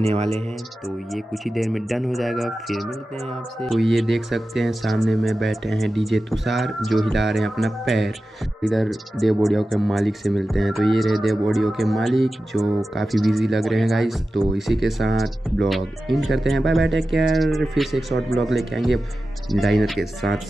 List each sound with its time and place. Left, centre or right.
0.0 s speech: right
0.8 s speech: centre